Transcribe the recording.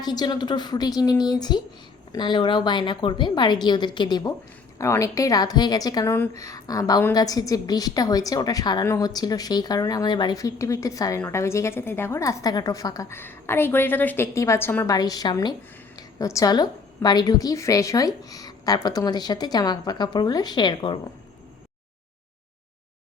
পাখির জন্য দুটো ফ্রুটি কিনে নিয়েছি, নাহলে ওরাও বায়না করবে, বাড়ি গিয়ে ওদেরকে দেবো। আর অনেকটাই রাত হয়ে গেছে, কারণ বাউন গাছের যে ব্রিজটা হয়েছে ওটা সারানো হচ্ছিলো, সেই কারণে আমাদের বাড়ি ফিরতে ফিরতে 9:30 বেজে গেছে। তাই দেখো রাস্তাঘাটও ফাঁকা। আর এই গলিটা তো দেখতেই পাচ্ছ আমার বাড়ির সামনে। তো চলো বাড়ি ঢুকি, ফ্রেশ হই, তারপর তোমাদের সাথে জামা কাপড়গুলো শেয়ার করব।